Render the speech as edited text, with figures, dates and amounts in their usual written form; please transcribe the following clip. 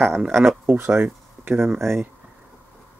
Can, and also give him a